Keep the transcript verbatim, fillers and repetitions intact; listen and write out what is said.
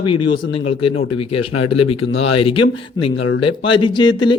വീഡിയോസും നിങ്ങൾക്ക് നോട്ടിഫിക്കേഷനായിട്ട് ലഭിക്കുന്നതായിരിക്കും. നിങ്ങളുടെ പരിചയത്തിൽ.